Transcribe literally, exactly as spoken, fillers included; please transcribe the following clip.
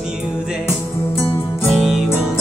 Knew that he will.